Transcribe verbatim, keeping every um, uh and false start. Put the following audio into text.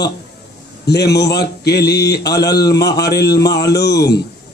लिमुवक्किली अलल मअरिल मालूम।